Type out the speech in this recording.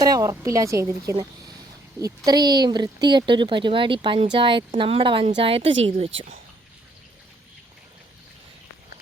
ഉറപ്പിലാണ് ചെയ്തിരിക്കുന്നത്. ഇത്രയും വൃത്തികെട്ടൊരു പരിപാടി നമ്മുടെ പഞ്ചായത്ത് ചെയ്തു വെച്ചു.